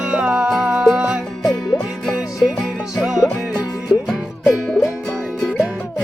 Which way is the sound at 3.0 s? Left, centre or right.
Centre.